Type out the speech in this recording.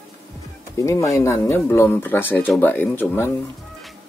Ini mainannya belum pernah saya cobain, cuman